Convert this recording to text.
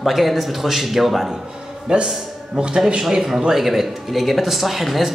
وبعد كده الناس بتخش تجاوب عليه. بس مختلف شوية في موضوع الإجابات. الإجابات الصح الناس.